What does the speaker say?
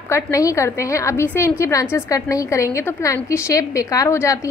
Cut नहीं करते हैं, अभी से इनकी ब्रांचेस कट नहीं करेंगे तो प्लांट की शेप बेकार हो जाती।